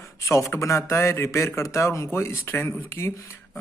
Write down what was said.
Soft बनाता है, repair करता है और उनको स्ट्रेंथ, उनकी।